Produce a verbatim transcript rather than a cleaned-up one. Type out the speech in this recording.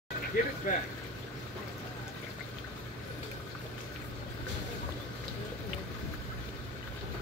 Give it back.